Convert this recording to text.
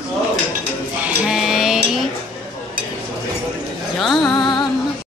Hey. Yum.